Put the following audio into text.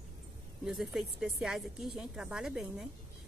Meus efeitos especiais aqui, gente, trabalha bem, né?